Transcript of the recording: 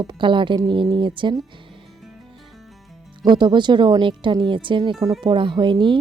কালারের নিয়ে নিয়েছেন। গত বছরও অনেকটা নিয়েছেন, এখনও পরা হয়নি।